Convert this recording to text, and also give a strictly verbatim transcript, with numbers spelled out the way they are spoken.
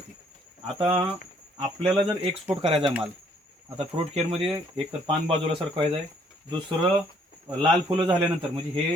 आता आपल्याला जर एक्सपोर्ट करायचा आहे माल, आता फ्रूट केअरमध्ये एक तर पान बाजूला सरकवायचं आहे, दुसरं लाल फुलं झाल्यानंतर म्हणजे हे.